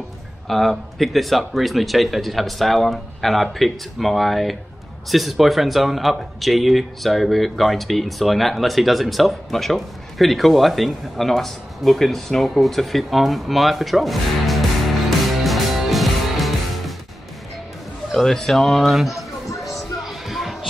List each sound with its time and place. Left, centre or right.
0.5 s speech: centre
18.1 s speech: centre
19.4 s music: left
19.7 s music: centre